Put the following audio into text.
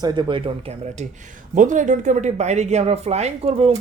দেবো এই ড্রোন ক্যামেরাটি। বন্ধুরা, এই ড্রোন ক্যামেরাটি বাইরে গিয়ে আমরা ফ্লাইং করবো এবং